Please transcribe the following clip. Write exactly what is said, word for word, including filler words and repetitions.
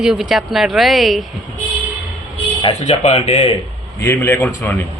చూపించేస్తున్నాడు రోయ్. Actual చెప్పాలంటే ఏమి లేకుండా వచ్చిన నేను.